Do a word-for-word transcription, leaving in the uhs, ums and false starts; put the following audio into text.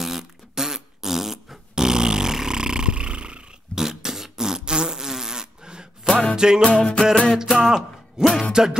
Farting operetta with a.